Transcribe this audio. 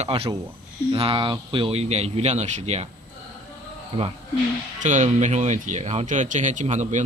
25，它会有一点余量的时间，对吧？嗯。这个没什么问题。然后这些基本上都不用。